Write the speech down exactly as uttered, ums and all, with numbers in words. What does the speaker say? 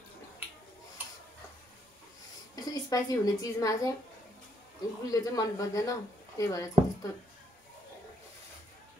यसो spicy हुने चिजमा चाहिँ गुलियो चाहिँ मन पर्दैन, त्यही भएर चाहिँ त्यस्तो।